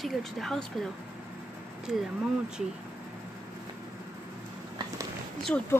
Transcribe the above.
To go to the hospital, to the emoji. This was.